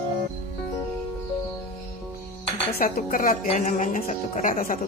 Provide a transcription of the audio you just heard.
Atau satu kerat ya namanya, satu kerat atau satu